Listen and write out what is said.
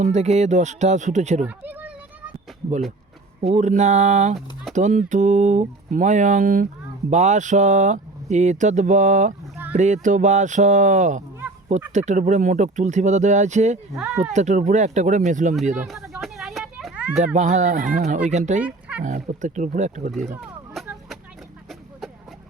থেকে 10টা সুতো ছেড়ো। বলো, পূর্ণা তন্তু ময়ং বাস এতদ্ব প্রেতবাস। প্রত্যেকটার উপরে মোটক তুলসী পাতা দেওয়া আছে, প্রত্যেকটার উপরে একটা করে মেসলাম দিয়ে দাও। হ্যাঁ, ওইখানটাই, হ্যাঁ, প্রত্যেকটার উপরে একটা করে দিয়ে দাও।